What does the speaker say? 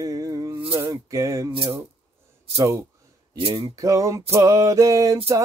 Kenyo. So, yin component.